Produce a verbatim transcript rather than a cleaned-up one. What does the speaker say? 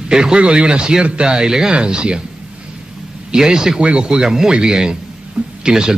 El juego de una cierta elegancia. Y a ese juego juega muy bien quien es el